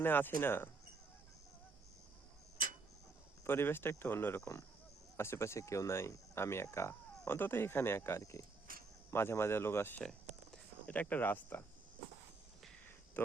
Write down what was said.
আছি না, পরিবেশটা একটু অন্যরকম, আশেপাশে কেউ নাই, আমি একা, অন্তত এখানে একা আর কি। মাঝে মাঝে লোক আসছে। এটা একটা রাস্তা। তো।